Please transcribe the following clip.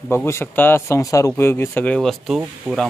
बघू शकता, संसार उपयोगी सगळे वस्तू पुरा.